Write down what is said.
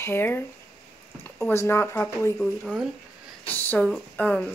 Hair was not properly glued on, so